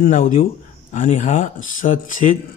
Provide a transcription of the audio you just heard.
नाव देऊ आणि हा 7 छेद.